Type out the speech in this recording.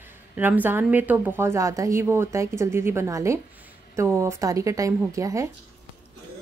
रमज़ान में तो बहुत ज़्यादा ही वो होता है कि जल्दी जल्दी बना लें। तो अफ्तारी का टाइम हो गया है।